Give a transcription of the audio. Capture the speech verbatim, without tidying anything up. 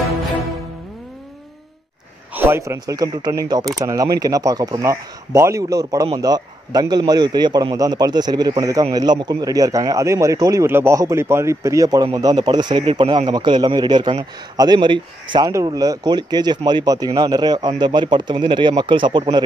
Hi friends, welcome to Trending Topics channel. நம்ம இன்றைக்கி என்ன பார்க்க போகிறோம்னா, பாலிவுட்டில் ஒரு படம் வந்தால், டங்கல் மாதிரி ஒரு பெரிய படம் வந்தால் அந்த படத்தை செலிப்ரேட் பண்ணதுக்கு அங்கே எல்லா மக்களும் ரெடியாக இருக்காங்க. அதே மாதிரி டோலிவுட்டில் பாகுபலி மாதிரி பெரிய படம் வந்தால் அந்த படத்தை செலிப்ரேட் பண்ண அங்கே மக்கள் எல்லாமே ரெடியாக இருக்காங்க. அதே மாதிரி சாண்டல்வுட்டில் கோலி கேஜிஎஃப் மாதிரி பார்த்தீங்கன்னா நிறைய அந்த மாதிரி படத்தை வந்து நிறைய மக்கள் சப்போர்ட் பண்ண.